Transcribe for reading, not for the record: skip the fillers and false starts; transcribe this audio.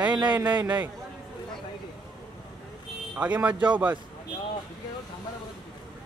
नहीं नहीं नहीं नहीं, आगे मत जाओ बस।